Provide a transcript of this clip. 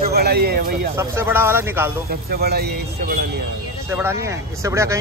बड़ा ये है भैया, सबसे बड़ा वाला निकाल दो। सबसे बड़ा ये, इससे बड़ा नहीं है। इससे बड़ा नहीं है, इससे बढ़िया कहीं।